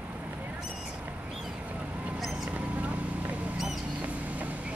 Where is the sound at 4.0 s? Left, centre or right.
Right.